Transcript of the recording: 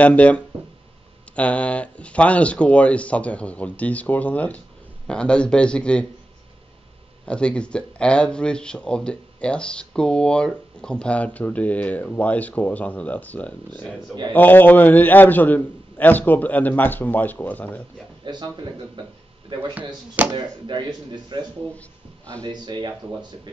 Then the final score is something I call D score or something like that. And that is basically, I think it's the average of the S score compared to the Y score or something like that. So, the average of the S score and the maximum Y score or something like that. Yeah, it's something like that. But the question is, so they're using the threshold, and they say up to what's the